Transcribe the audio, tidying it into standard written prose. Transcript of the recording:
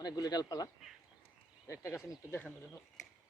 অনেকগুলি ডালপালা। একটা গাছ আমি একটু দেখানোর জন্য।